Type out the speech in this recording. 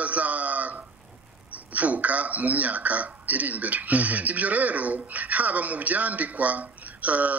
Bazavuka mu myaka iri imbere. Ibyo rero haba mu byandikwa.